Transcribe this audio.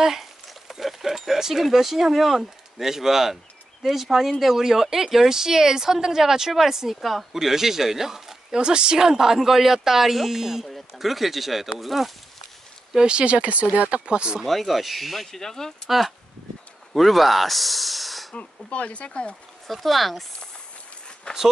지금 몇 시냐면 4시 반. 4시 반인데 우리 10시에 선등자가 출발했으니까 우리 10시에 시작했냐? 6시간 반 걸렸다리. 그렇게 일찍 시작했다고 우리가? 응. 10시에 시작했어요. 내가 딱 보았어. Oh my god. 정말 시작을? 아. 울바스. 응, 오빠가 이제 셀카요. 소토앙스.